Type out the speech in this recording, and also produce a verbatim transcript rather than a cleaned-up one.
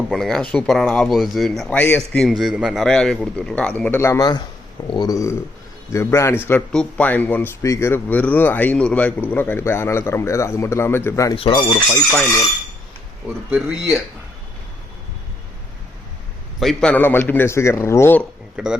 பண்ணுங்கள். சூப்பரான ஆஃபர்ஸு, நிறைய ஸ்கீம்ஸு, இந்த மாதிரி நிறையாவே கொடுத்துட்ருக்கோம். அது மட்டும் இல்லாமல் ஒரு ஜெப்ரானிக்ஸில் two point one speaker வெறும் ஐநூறுரூபாய்க்கு கொடுக்குறோம். கண்டிப்பாக யாராலும் தர முடியாது. அது மட்டும் இல்லாமல் ஜெப்ரானிக்ஸோட ஒரு five point one, ஒரு பெரிய five point one multimedia speaker roar கிட்டத்தட்ட.